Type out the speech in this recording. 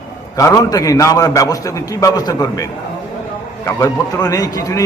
কারণটা কি? না আমরা ব্যবস্থা করি, কি ব্যবস্থা করবেন? কাগজপত্র নেই, কিছু নেই।